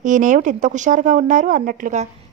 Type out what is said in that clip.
ఈయనేమిటి ఇంత హుషారుగా ఉన్నారు అన్నట్లుగా.